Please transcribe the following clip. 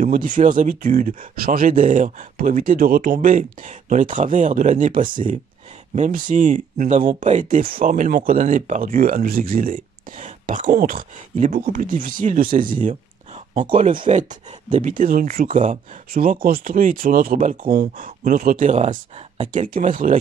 De modifier leurs habitudes, changer d'air, pour éviter de retomber dans les travers de l'année passée, même si nous n'avons pas été formellement condamnés par Dieu à nous exiler. Par contre, il est beaucoup plus difficile de saisir en quoi le fait d'habiter dans une soukha, souvent construite sur notre balcon ou notre terrasse, à quelques mètres de la